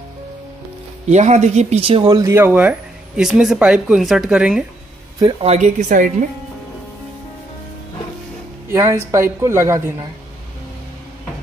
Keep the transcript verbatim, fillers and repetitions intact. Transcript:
यहाँ देखिए पीछे होल दिया हुआ है, इसमें से पाइप को इंसर्ट करेंगे, फिर आगे की साइड में यहाँ इस पाइप को लगा देना है।